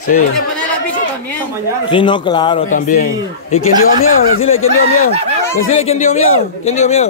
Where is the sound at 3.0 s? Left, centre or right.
Left.